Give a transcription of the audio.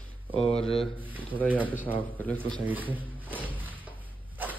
और थोड़ा यहाँ पे साफ कर लो इसको साइड पे।